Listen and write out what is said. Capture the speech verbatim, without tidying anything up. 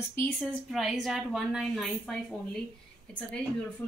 This piece is priced at one nine nine five only. It's a very beautiful.